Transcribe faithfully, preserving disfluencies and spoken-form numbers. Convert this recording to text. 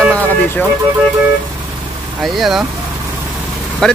Mga kabisyo. Ayan, oh.